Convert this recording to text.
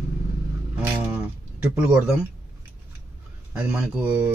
ట్రిప్పులు కొడదాం. అది మనకు.